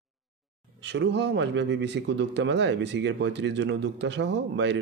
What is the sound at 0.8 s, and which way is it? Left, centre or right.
Speech, right.